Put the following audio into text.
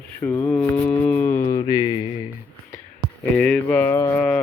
সুরে এবার।